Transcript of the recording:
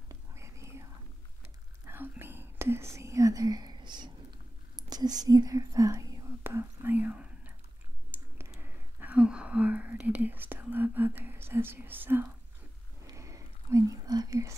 With you. Help me to see others, to see their value above my own. How hard it is to love others as yourself when you love yourself.